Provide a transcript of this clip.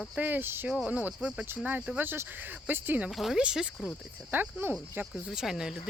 Те, що, ну, от ви починаєте, у вас же ж постійно в голові щось крутиться, так? Ну, як у звичайної людини.